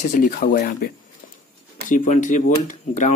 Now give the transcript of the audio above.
से लिखा हुआ है यहाँ पे 3.3 वोल्ट ग्राउंड।